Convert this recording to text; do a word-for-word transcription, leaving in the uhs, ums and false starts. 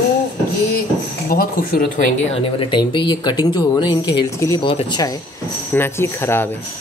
तो ये बहुत खूबसूरत होंगे आने वाले टाइम पे। ये कटिंग जो हो ना इनके हेल्थ के लिए बहुत अच्छा है, ना कि ये ख़राब है।